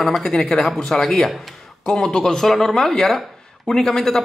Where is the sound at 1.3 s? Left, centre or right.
Centre.